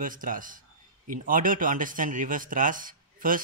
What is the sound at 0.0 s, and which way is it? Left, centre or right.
Speech, right.